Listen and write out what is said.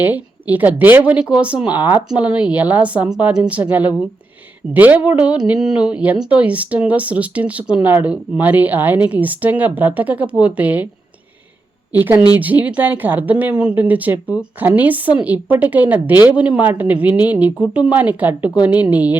ఇక దేవుని కోసం ఆత్మలను ఎలా సంపాదించగలవు? దేవుడు నిన్ను ఎంతో ఇష్టంగా సృష్టించుకున్నాడు. మరి ఆయనకి ఇష్టంగా బ్రతకకపోతే ఇక నీ జీవితానికి అర్థమేముంటుంది చెప్పు? కనీసం ఇప్పటికైనా దేవుని మాటని విని నీ కుటుంబాన్ని కట్టుకొని నీ